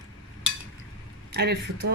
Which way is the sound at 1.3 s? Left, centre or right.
Right.